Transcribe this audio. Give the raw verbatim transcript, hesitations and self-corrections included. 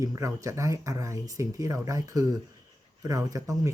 เราจะได้อะไร สิ่งที่เราได้คือ เราจะต้องมี